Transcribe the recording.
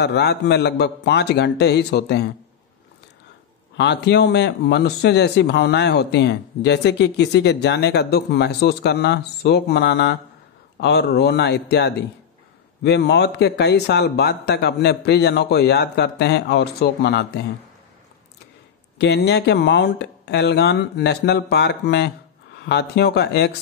रात में लगभग 5 घंटे ही सोते हैं। हाथियों में मनुष्य जैसी भावनाएं होती हैं, जैसे कि किसी के जाने का दुख महसूस करना, शोक मनाना और रोना इत्यादि। वे मौत के कई साल बाद तक अपने प्रियजनों को याद करते हैं और शोक मनाते हैं। केन्या के mount Elgon national park में हाथियों का एक